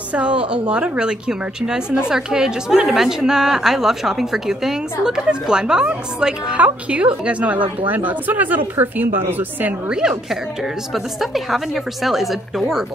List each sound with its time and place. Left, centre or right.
0.1 s a woman's voice: centre
9.8 s a woman's voice: centre
11.1 s a woman's voice: centre